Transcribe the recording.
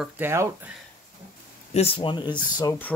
Worked out. This one is so pretty.